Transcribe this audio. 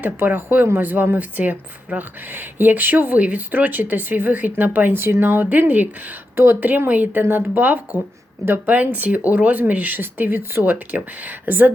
Порахуємо з вами в цифрах. Якщо ви відстрочите свій вихід на пенсію на один рік, то отримаєте надбавку до пенсії у розмірі 6%. За